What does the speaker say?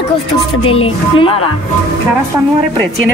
Costă 100 de lei. Nu, mama. Dar asta nu are preț. E.